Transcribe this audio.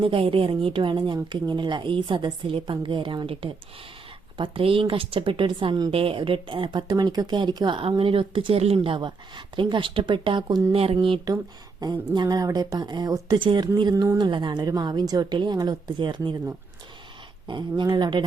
കയറി ഇറങ്ങിയിട്ട് വേണം ഞങ്ങൾക്ക് ഇങ്ങനെയുള്ള ഈ സദസ്സിൽ പങ്കുചേരാൻ വേണ്ടിയിട്ട്. അപ്പം അത്രയും കഷ്ടപ്പെട്ടൊരു സൺഡേ ഒരു 10 മണിക്കൊക്കെ ആയിരിക്കും അങ്ങനെ ഒരു ഒത്തുചേരലുണ്ടാവുക. അത്രയും കഷ്ടപ്പെട്ട് ആ കുന്നിറങ്ങിയിട്ടും ഞങ്ങളവിടെ ഒത്തുചേർന്നിരുന്നു എന്നുള്ളതാണ്. ഒരു മാവിൻ ചോട്ടിൽ ഞങ്ങൾ ഒത്തുചേർന്നിരുന്നു. ഞങ്ങളവിടെ.